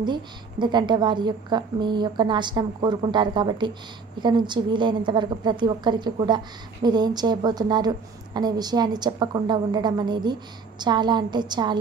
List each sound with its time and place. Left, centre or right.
0.0 s a woman's voice: centre